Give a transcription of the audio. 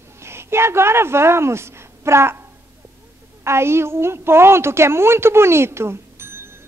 E agora vamos para aí um ponto que é muito bonito.